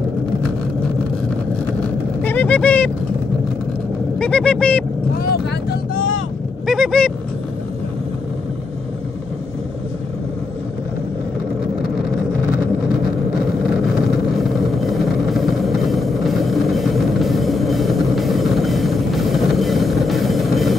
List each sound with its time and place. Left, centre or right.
2.2 s vehicle: centre
4.2 s speech: centre
5.3 s vehicle: left
6.6 s a sound: centre
14.8 s music: centre